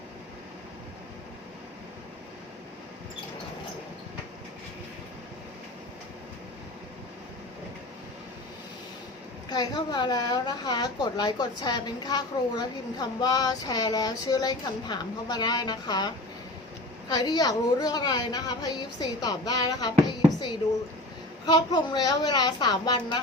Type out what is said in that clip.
ใครเข้ามาแล้วนะคะ กดไลค์กดแชร์เป็นค่าครูและพิมพ์คำว่าแชร์แล้วชื่อเล่นคำถามเข้ามาได้นะคะ ใครที่อยากรู้เรื่องอะไรนะคะไพ่ยิปซีตอบได้นะคะไพ่ยิปซีดู ครอบคลุมระยะเวลา 3 วันนะ